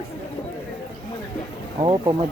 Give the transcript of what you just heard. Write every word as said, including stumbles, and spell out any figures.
О, помидори.